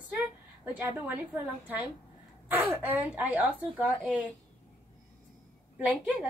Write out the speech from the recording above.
Which I've been wanting for a long time. And I also got a blanket.